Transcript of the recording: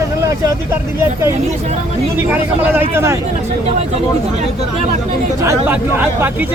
असे अधिकार दिले आहेत का हिंदूंनी कार्यक्रमाला जायचं नाही? आज बाकीचे.